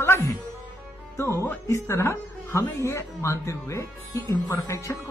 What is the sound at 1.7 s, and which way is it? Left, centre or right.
Speech, left.